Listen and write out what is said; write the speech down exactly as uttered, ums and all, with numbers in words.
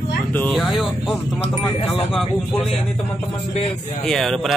Untuk Ya ayo Om, teman-teman, kalau nggak kumpul nih, ini teman-teman B. Iya, udah pada.